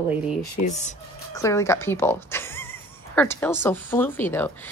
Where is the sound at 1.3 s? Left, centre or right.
Centre.